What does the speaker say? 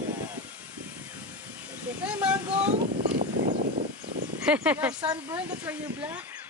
Hey, Mango! You have sunburn, that's why you're black.